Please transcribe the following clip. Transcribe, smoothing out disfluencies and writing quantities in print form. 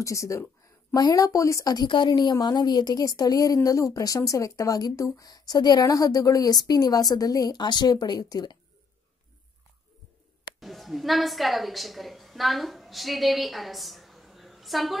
ಸೂಚಿಸಿದರು. ಮಹಿಳಾ ಪೊಲೀಸ್ ಅಧಿಕಾರಿಣಿಯ ಮಾನವೀಯತೆಗೆ ಸ್ಥಳೀಯರಿಂದಲೂ ಪ್ರಶಂಸೆ ವ್ಯಕ್ತವಾಗಿದ್ದು, ಸದ್ಯ ರಣಹದ್ದುಗಳು ಎಸ್ಪಿ ನಿವಾಸದಲ್ಲೇ ಆಶ್ರಯ ಪಡೆಯುತ್ತಿವೆ. ನಮಸ್ಕಾರ ವೀಕ್ಷಕರೇ, ನಾನು ಶ್ರೀದೇವಿ ಅರಸ್. ಸಂಪೂರ್ಣ.